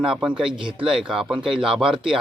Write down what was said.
आपण काही घेतलं आहे का, आपण काही लाभार्थी.